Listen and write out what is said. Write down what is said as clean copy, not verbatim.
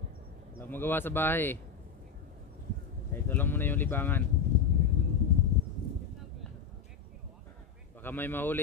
Walang magawa sa bahay eh. Ito lang muna yung libangan. Baka may mahuli.